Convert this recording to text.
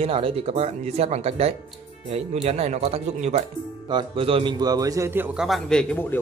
Thế nào đấy thì các bạn reset bằng cách đấy. Đấy, nút nhấn này nó có tác dụng như vậy. Rồi, vừa rồi mình vừa mới giới thiệu các bạn về cái bộ điều.